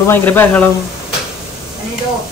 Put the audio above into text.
ഭയങ്കര ബഹളം.